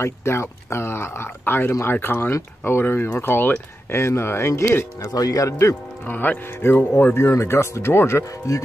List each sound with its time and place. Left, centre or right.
0.0 s speech: left
5.0 s speech: left
6.0 s speech: left